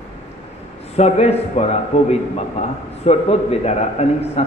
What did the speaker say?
सर्वेस्परा पवित्र बापा, सर्वोद्वेदारा आनी.